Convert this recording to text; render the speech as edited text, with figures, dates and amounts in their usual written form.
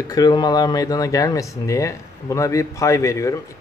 Kırılmalar meydana gelmesin diye buna bir pay veriyorum.